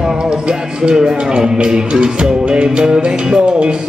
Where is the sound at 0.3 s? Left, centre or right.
Right.